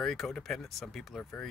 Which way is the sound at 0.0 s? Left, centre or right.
Centre.